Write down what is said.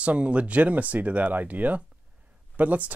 Some legitimacy to that idea, but let's